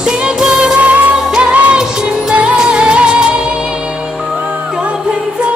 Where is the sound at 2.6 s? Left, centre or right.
Right.